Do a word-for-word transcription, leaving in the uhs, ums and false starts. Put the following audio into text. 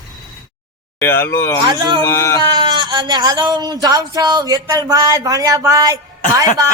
એ હાલો. હાલો. હમજુમાં. હમજુબા, અને હાલો હું જાઉં છું. હેતલભાઈ, ભાણિયાભાઈ, બાય બાય.